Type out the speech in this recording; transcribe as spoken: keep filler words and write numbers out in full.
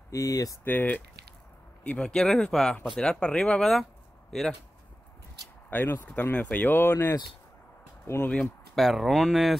Y este, y aquí refres para pa tirar para arriba, ¿verdad? Mira, hay unos que están medio feyones, unos bien perrones.